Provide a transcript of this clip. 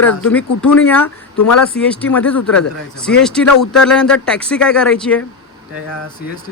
तुम्ही कुठून या, तुम्हाला CST मध्येच उतरायचं. CSTला उतरल्यानंतर टॅक्सी काय करायची आहे? त्या CST.